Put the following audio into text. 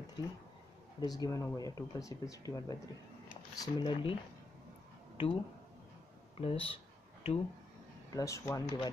3, it is given over here, 2 plus 3 plus 3 divided by 3. Similarly, 2 plus 2 plus 1 divided.